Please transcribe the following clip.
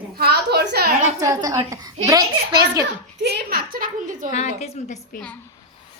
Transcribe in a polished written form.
हा, थोडस. Break space घेतो. ते मागचं टाकून देतो. हा, तेच म्हणते, स्पेस.